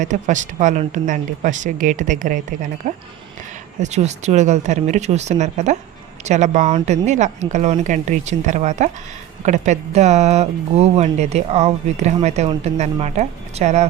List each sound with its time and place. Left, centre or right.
0.0 s speech: right